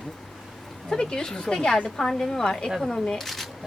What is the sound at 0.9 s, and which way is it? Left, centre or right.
Speech, centre.